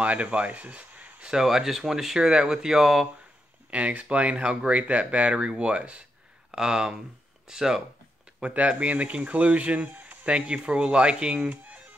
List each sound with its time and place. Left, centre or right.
0.0 s speech: right
1.2 s speech: centre
3.7 s speech: right
11.3 s speech: right